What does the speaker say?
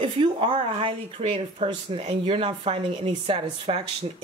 If you are a highly creative person and you're not finding any satisfaction